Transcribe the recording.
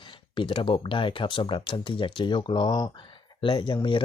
ปิดระบบได้ครับสำหรับท่านที่อยากจะยกล้อ และยังมี